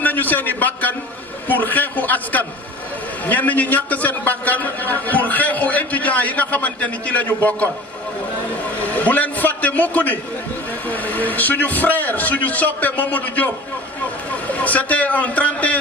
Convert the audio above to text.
Nañu seeni bakkan pour xeexu askan, ñenn ñi ñàkk seen bakkan pour xeexu étudiants yi nga xamante ni ci la ñu bokkoon. Bu leen fàtte mukk ni suñu frère, suñu soppe Mamadou Diop, c'était un 31.